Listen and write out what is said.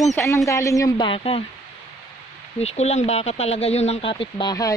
Kung saan nanggaling yung baka. Wish ko lang baka talaga yun ng kapitbahay.